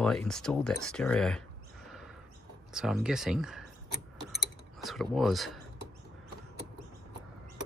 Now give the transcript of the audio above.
I installed that stereo. So I'm guessing that's what it was.